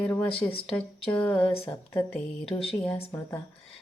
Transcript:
वसिष्ठश्च सप्त ते ऋषया स्मृता।